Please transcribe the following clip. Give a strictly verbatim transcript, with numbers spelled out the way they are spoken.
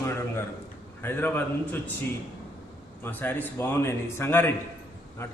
Madam గారు హైదరాబాద్ నుంచి వచ్చి మా శారీస్ బాగున్నాయని, సంగారెడ్డి నాట్.